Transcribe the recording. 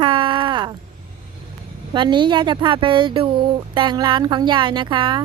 ค่ะ วันนี้ยายจะพาไปดูแต่งร้านของยายนะคะ